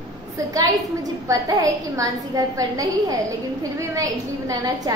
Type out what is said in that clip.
So guys, मुझे पता है कि मानसी घर पर नहीं है, लेकिन फिर भी मैं इडली बनाना चाहती।